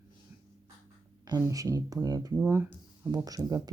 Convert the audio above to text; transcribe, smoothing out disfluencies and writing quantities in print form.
N się nie pojawiło, albo przegapiłem.